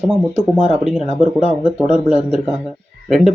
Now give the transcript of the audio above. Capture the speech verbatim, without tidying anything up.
முத்துக்குமார் அப்படிங்கிற நபர் கூட அவங்க தொடர்பில் இருந்திருக்காங்க. ரெண்டு.